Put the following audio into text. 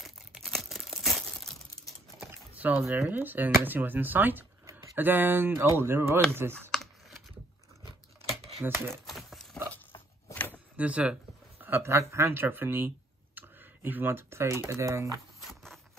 So there it is, and let's see what's inside. And then, oh, there was this. That's it. There's a Black Panther thingy if you want to play, and then.